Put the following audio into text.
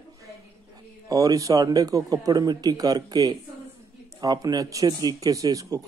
और इस अंडे को कपड़ मिट्टी करके आपने अच्छे तरीके से इसको।